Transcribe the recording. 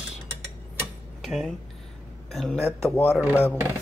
Okay, and let the water level